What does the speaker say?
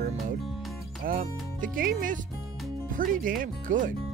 Mode. The game is pretty damn good.